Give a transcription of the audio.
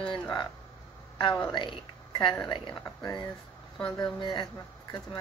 Even though I was like kind of like in my feelings for a little minute because of my.